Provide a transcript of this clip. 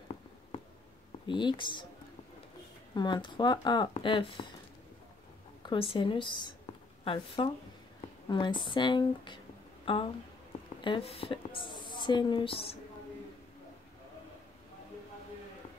X moins 3AF cosinus alpha moins 5AF sinus.